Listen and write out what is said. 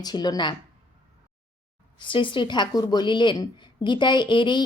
ছিল না। শ্রী শ্রী ঠাকুর বলিলেন, গীতায় এরই।